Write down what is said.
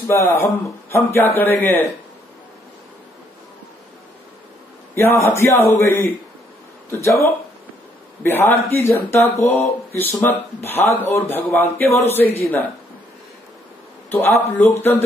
हम क्या करेंगे, यहां हत्या हो गई। तो जब बिहार की जनता को किस्मत, भाग और भगवान के भरोसे ही जीना, तो आप लोकतंत्र।